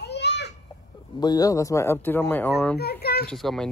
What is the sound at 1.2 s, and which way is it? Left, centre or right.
Speech, centre.